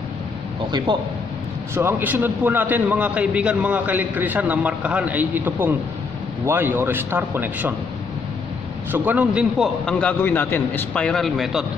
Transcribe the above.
Okay po. So ang isunod po natin mga kaibigan, mga ka-electrician na markahan ay ito pong Y or star connection. So ganun din po ang gagawin natin, spiral method.